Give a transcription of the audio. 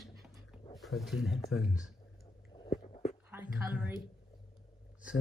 Protein headphones. High calorie.